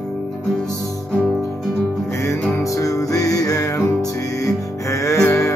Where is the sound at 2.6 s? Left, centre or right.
Left.